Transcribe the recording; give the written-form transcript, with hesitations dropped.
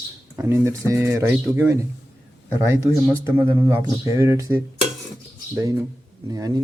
આની અંદર છે રાયતું કહેવાય ને, રાયતું છે મસ્ત મજાનું, આપણું ફેવરેટ છે દહીંનું. અને આની